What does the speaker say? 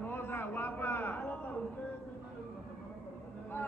Hermosa, guapa. Guatemala para ustedes, señores, Guatemala para ustedes.